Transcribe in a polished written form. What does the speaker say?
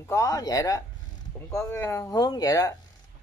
Có vậy đó, cũng có cái hướng vậy đó.